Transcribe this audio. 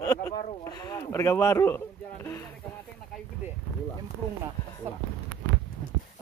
Warga baru, warga baru. Warga baru. Jalan kayu gede. Nyemplung nah.